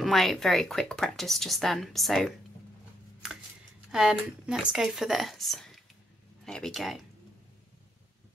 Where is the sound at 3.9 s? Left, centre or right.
Centre.